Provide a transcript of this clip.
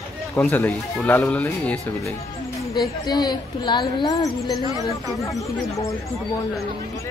कौन सा लेगी? वो लाल वाला लेगी, ये सभी लेगी? देखते हैं, एक तो लाल वाला भी ले लेंगे और एक तो दीदी के लिए बॉल, फुटबॉल ले लेंगे।